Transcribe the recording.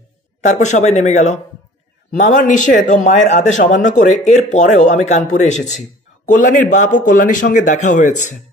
তারপর সবাই নেমে গেল। মামার নিষেধ ও মায়ের আদেশ অমান্য করে এর পরেও আমি কানপুরে এসেছি। কল্যাণীর বাপ ও কল্যাণীর সঙ্গে দেখা হয়েছে।